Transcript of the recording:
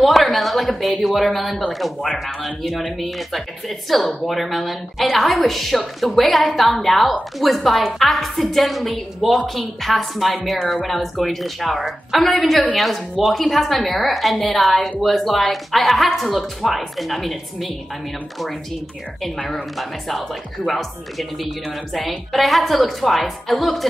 Watermelon, like a baby watermelon, but like a watermelon, you know what I mean? It's like, it's still a watermelon. And I was shook. The way I found out was by accidentally walking past my mirror when I was going to the shower. I'm not even joking. I was walking past my mirror and then I was like, I had to look twice. And I mean, it's me. I mean, I'm quarantined here in my room by myself. Like, who else is it gonna be? You know what I'm saying? But I had to look twice. I looked and